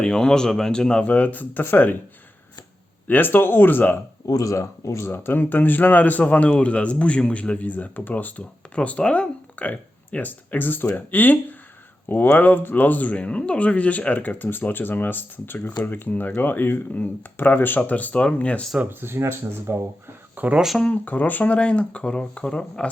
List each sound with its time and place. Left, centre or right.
0.0 s speech: centre
1.0 s speech: left
3.1 s speech: left
4.4 s speech: left
7.7 s speech: left
18.9 s speech: right
20.3 s a sound: right
20.9 s speech: left